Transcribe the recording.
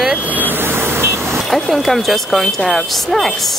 I think I'm just going to have snacks.